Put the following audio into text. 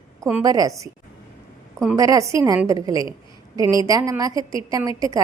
கும்பராசி. கும்பராசி நண்பர்களே, இன்று நிதானமாக திட்டமிட்டு.